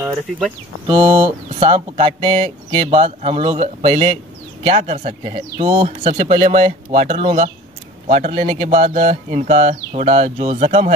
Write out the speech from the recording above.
रफ़ीक भाई, तो सांप काटने के बाद हम लोग पहले क्या कर सकते हैं? तो सबसे पहले मैं वाटर लूँगा। वाटर लेने के बाद इनका थोड़ा जो ज़ख्म है।